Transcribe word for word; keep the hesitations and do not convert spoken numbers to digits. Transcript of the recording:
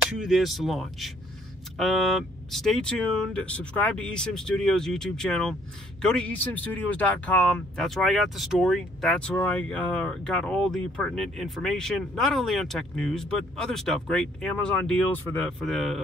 To this launch. Um, stay tuned. Subscribe to eSIM Studios YouTube channel. Go to eSIM studios dot com. That's where I got the story. That's where I uh, got all the pertinent information, not only on tech news, but other stuff. Great Amazon deals for the for the.